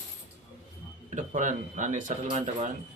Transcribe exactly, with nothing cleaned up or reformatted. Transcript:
এটা করেন, রানি সেটেলমেন্টটা করেন।